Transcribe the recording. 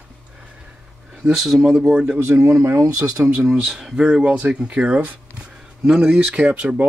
This is a motherboard that was in one of my own systems and was very well taken care of. None of these caps are